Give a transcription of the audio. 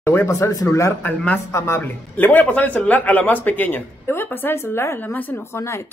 Le voy a pasar el celular al más amable. Le voy a pasar el celular a la más pequeña. Le voy a pasar el celular a la más enojona de